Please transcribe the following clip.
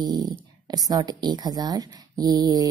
It's not 1000, ये।